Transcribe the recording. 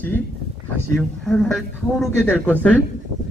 다시 활활 타오르게 될 것을.